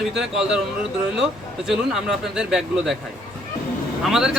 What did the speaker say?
ভিতরে কল দেওয়ার অনুরোধ রইল। তো চলুন আমরা আপনাদের ব্যাগগুলো দেখাই। আমাদের।